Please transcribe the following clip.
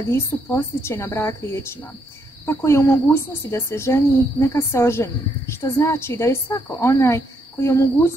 Hadisu podstiče na brak riječima: pa ko je u mogućnosti da se ženi, neka se oženi, što znači da je svako onaj koji je u mogućnosti.